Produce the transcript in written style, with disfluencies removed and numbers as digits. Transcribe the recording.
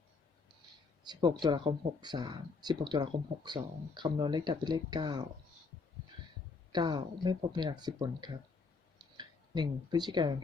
16 ตุลาคม 63 16 ตุลาคม 62 คำนวณเลขดับเป็นเลข 9 9 ไม่พบในหลักสิบบนครับ 1 พฤศจิกายน